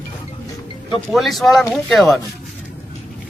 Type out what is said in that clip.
તો પોલીસ વાળાને શું કહેવાનું?